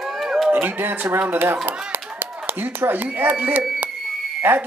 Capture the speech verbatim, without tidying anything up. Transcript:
And you dance around to that one. You try, you ad-lib. Ad.